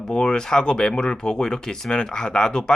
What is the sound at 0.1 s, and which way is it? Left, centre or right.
Speech, left.